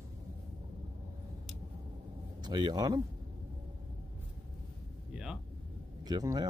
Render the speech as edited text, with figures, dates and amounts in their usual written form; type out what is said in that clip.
Are you on him? Yeah. Give him hell.